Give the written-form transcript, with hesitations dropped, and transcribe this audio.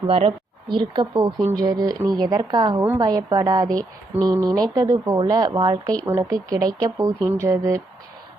வர இருக்கப் போகின்றது. நீ எதற்காகவும் பயப்படாதே. நீ நினைத்தது போல வாழ்க்கை உனக்கு கிடைக்கப் போகின்றது.